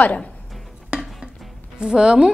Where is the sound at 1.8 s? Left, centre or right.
Centre.